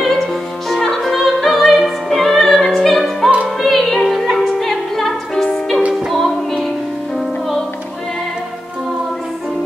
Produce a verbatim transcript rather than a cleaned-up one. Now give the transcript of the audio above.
Shall the knights never tilt for me, and let their blood be spilt for me? Oh, where are the